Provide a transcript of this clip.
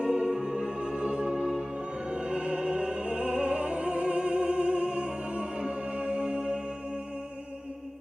(no speech)